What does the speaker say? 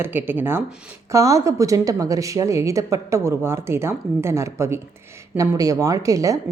கேட்டிங்கன்னா, காகபுஜண்ட மகரிஷியால் எழுதப்பட்ட ஒரு வார்த்தை தான் இந்த நற்பவி. நம்முடைய வாழ்க்கையில்.